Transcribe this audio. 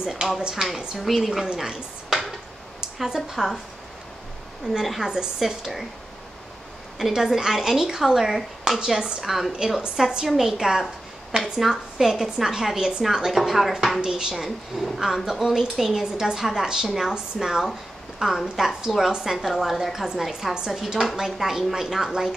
It all the time. It's really, really nice. It has a puff, and then it has a sifter. And it doesn't add any color. It just, it sets your makeup, but it's not thick, it's not heavy, it's not like a powder foundation. The only thing is it does have that Chanel smell, that floral scent that a lot of their cosmetics have. So if you don't like that, you might not like